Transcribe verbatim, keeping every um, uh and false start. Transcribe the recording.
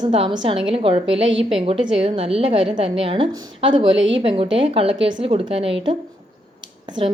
താമസിച്ചാണെങ്കിലും കുഴപ്പമില്ല, ഈ പെൺകുട്ടി ചെയ്തത് നല്ല കാര്യം തന്നെയാണ്. അതുപോലെ ഈ പെൺകുട്ടിയെ കള്ളക്കേസിൽ കൊടുക്കാനായിട്ട് ശ്രമി.